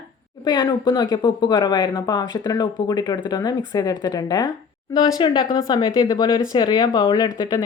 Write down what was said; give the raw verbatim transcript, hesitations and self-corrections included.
ഇപ്പോൾ ഞാൻ ഉപ്പ് നോക്കിയപ്പോൾ ഉപ്പ് കുറവായിരുന്നു. അപ്പോൾ ആവശ്യത്തിനുള്ള ഉപ്പ് കൂടി ഇട്ട് കൊടുത്തിട്ടൊന്ന് മിക്സ് ചെയ്തെടുത്തിട്ടുണ്ട്. ദോശ ഉണ്ടാക്കുന്ന സമയത്ത് ഇതുപോലെ ഒരു ചെറിയ ബൗളെടുത്തിട്ട്.